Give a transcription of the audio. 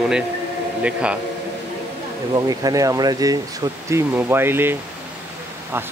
মনের লেখা। এবং এখানে আমরা যে সত্যি মোবাইলে।